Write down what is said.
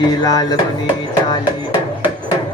लाल बनी चाली.